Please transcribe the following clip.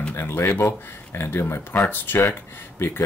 And label and do my parts check, because